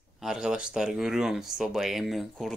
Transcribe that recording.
Arkadaşlar görüyor musunuz sobayı hemen kurdum.